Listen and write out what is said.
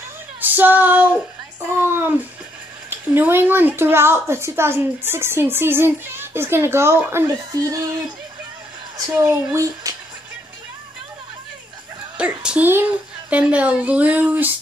So, New England throughout the 2016 season is going to go undefeated till week 13. Then they'll lose.